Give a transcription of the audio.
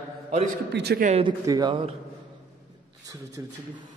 और इसके पीछे क्या है, देखते यार. चलो चलो चलो.